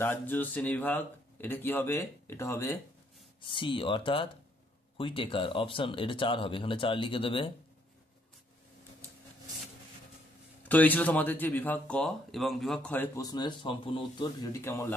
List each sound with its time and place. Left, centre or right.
0.0 s speech: centre
10.7 s speech: centre